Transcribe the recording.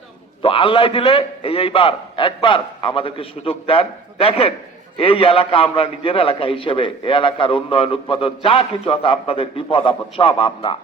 তো আল্লাহ দিলে এইবার একবার আমাদেরকে সুযোগ দেন, দেখেন এই এলাকা আমরা নিজের এলাকা হিসেবে এই এলাকার উন্নয়ন উৎপাদন যা কিছু আছে আপনাদের বিপদ আপদ সব আমরা।